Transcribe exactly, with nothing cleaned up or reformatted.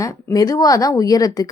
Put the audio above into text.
மெதுவாக தான் உயரத்துக்கு.